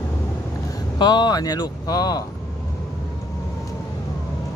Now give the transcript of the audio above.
พ่อเนี่ยลูกพ่อ